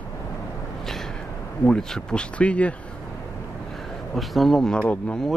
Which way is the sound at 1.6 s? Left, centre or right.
Centre.